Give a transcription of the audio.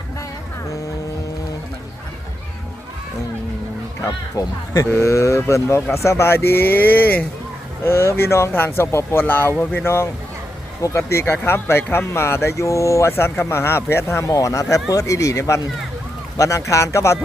ได้ค่ะ ครับผม เพิ่นบอกว่าสบายดี พี่น้องทาง สปป.ลาว พ่อพี่น้อง ปกติก็ข้ามไปข้ามมาได้อยู่ว่าซั่น ข้ามมาหาแพทย์หาหมอนะ แต่เปิดอีหลีในวันอังคารกับวัน